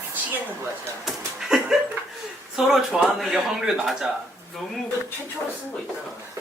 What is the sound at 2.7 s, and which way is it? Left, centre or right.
Speech, centre.